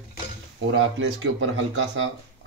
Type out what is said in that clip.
और आपने इसके ऊपर हल्का सा।